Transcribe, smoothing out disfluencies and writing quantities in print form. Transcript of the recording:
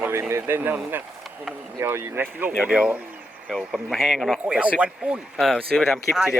ได้นั่นนะ เดี๋ยวอยู่ในกิโล เดี๋ยวคนมาแห้งกันเนาะไปซื้อ วันปุ้น เออซื้อไปทำคลิปทีเดียว